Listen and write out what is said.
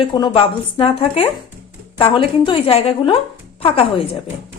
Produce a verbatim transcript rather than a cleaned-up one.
কোনো বাবলস না থাকে, তাহলে কিন্তু এই জায়গাগুলো ফাঁকা হয়ে যাবে।